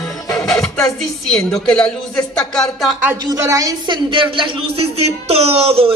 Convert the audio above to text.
Estás diciendo que la luz de esta carta ayudará a encender las luces de todo